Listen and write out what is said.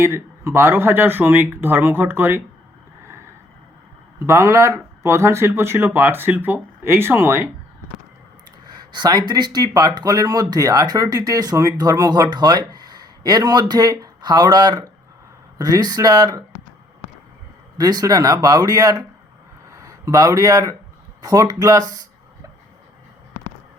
12,000 শ্রমিক ধর্মঘট করে। বাংলার প্রধান শিল্প ছিল পাট শিল্প। এই সময় 37টি পাটকলের মধ্যে 18টিতে শ্রমিক ধর্মঘট হয়। এর মধ্যে হাওড়ার রিষড়ার, রিষড়া না, বাউড়িয়ার ফোর্ট গ্লাস।